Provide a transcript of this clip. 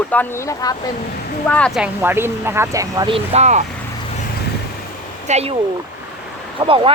ตอนนี้นะคะเป็นชื่อว่าแจ่งหัวรินนะคะ แจ่งหัวรินก็ จะอยู่ เขาบอกว่า